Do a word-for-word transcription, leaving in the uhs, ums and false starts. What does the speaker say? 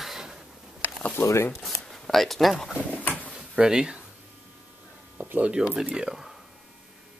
Uploading right now. Ready? Upload your video.